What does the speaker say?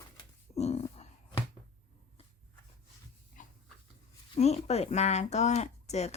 นี่เปิดมาก็เจอ